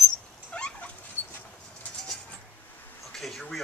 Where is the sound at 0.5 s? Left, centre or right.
Left.